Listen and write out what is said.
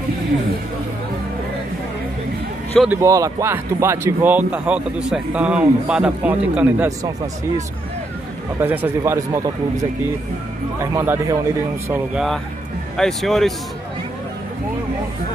Show de bola, quarto bate e volta, Rota do Sertão, no Bar da Ponte, em Canindé de São Francisco. A presença de vários motoclubes aqui, a Irmandade reunida em um só lugar. Aí, senhores.